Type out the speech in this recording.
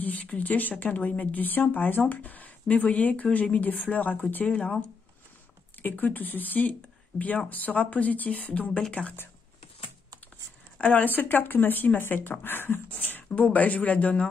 Difficulté, chacun doit y mettre du sien, par exemple. Mais voyez que j'ai mis des fleurs à côté, là, et que tout ceci, bien, sera positif. Donc, belle carte. Alors, la seule carte que ma fille m'a faite. Bon, bah, je vous la donne. Hein.